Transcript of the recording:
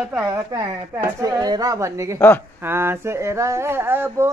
हाँसेर भन्ने कि हाँसेर।